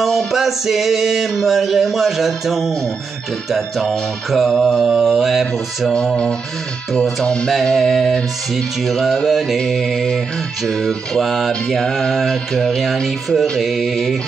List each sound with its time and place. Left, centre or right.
0.3 s mantra: centre
4.5 s mantra: centre
4.9 s mantra: centre
7.6 s mantra: centre